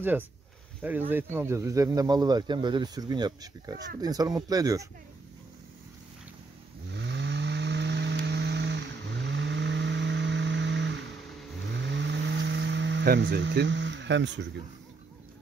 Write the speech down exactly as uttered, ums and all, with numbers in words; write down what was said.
Alacağız. Her yıl zeytin alacağız. Üzerinde malı varken böyle bir sürgün yapmış bir kardeş. Bu da insanı mutlu ediyor. Hem zeytin hem sürgün.